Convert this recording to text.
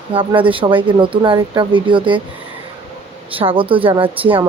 আপনাদের সবাইকে নতুন আরেকটা ভিডিওতে স্বাগত জানাচ্ছি।